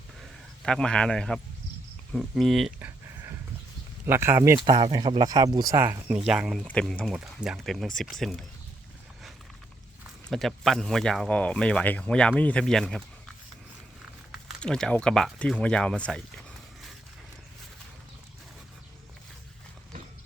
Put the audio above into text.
ทักมาหาหน่อยครับ มี ราคาเมตตาไหมครับ ราคาบูซ่าครับนี่ยางมันเต็มทั้งหมดยางเต็มทั้ง10เส้นเลย มันจะปั้นหัวยาวก็ไม่ไหวครับหัวยาวไม่มีทะเบียนครับ ก็จะเอากระบะที่หัวยาวมาใส่